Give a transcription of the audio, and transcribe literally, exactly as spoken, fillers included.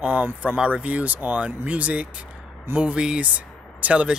Um, from my reviews on music, movies, television.